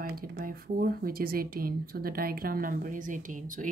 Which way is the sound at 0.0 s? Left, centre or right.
Right.